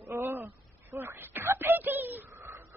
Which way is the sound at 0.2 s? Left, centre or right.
Right.